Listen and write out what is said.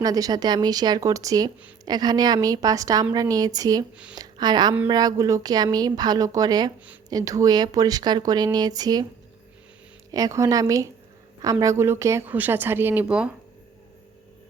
আপনাদের সাথে আমি শেয়ার করছি। এখানে আমি 5টা আমড়া নিয়েছি আর আমড়াগুলোকে আমি ভালো করে ধুয়ে পরিষ্কার করে নিয়েছি। এখন আমি আমড়াগুলোকে খোসা ছাড়িয়ে নিব।